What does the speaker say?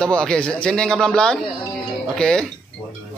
Okey, sendingkan pelan-pelan. Okey.